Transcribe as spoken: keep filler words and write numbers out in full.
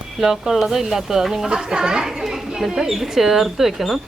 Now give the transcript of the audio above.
ലോക്കുള്ളതോ ഇല്ലാത്തതോ അത് നിങ്ങളുടെ ഇഷ്ടത്തിന്. എന്നിട്ട് ഇത് ചേർത്ത് വെക്കണം.